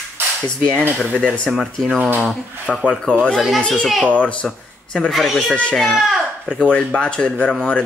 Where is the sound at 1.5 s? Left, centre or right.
Centre.